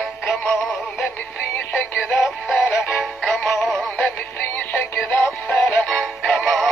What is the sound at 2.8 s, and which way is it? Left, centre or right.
Music, centre.